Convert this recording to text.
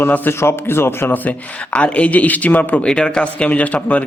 আছে, সব কিছু অপশন আছে। আর এই যে স্টিমার প্রুফ, এটার কাজকে আমি জাস্ট আপনাদের।